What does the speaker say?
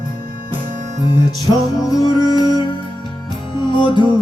내 전부를 모두.